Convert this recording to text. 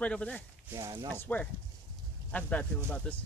Right over there. Yeah, I know. I swear. I have a bad feeling about this.